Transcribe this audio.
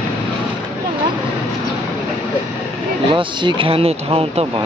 लस्सी खाने ठाउँ त।